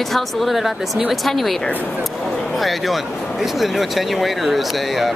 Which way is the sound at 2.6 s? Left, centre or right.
Centre.